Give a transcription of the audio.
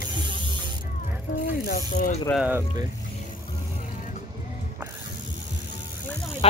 Ay, nako, grabe.